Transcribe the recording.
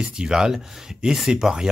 Festival, et c'est pas rien.